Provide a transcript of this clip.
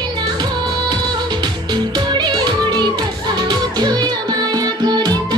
उडी उडी।